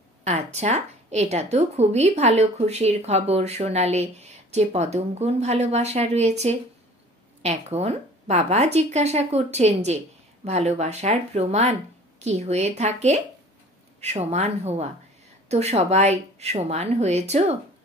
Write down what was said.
আচ্ছা, এটা তো খুবই ভালো খুশির খবর শোনালে যে পদমগুণ ভালোবাসা রয়েছে। এখন বাবা জিজ্ঞাসা করছেন যে ভালোবাসার প্রমাণ কি হয়ে থাকে? সমান হওয়া। তো সবাই সমান হয়েছ?